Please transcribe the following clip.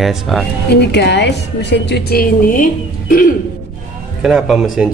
Ini guys, mesin cuci ini. Kenapa mesin